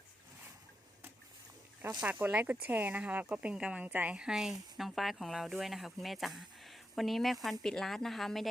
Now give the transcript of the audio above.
ก็ฝากกดไลค์กดแชร์นะคะแล้วก็เป็นกำลังใจให้น้องฝ้ายของเราด้วยนะคะ คุณแม่จ๋า วันนี้แม่ควานปิดร้านนะคะไม่ได้